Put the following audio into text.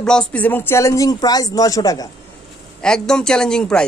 Blouse piece এবং challenging price 900 টাকা, একদম চ্যালেঞ্জিং প্রাইস।